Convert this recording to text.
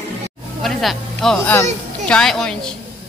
What is that? Oh, dry orange.